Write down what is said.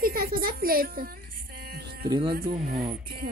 Tá toda preta. Estrela do rock.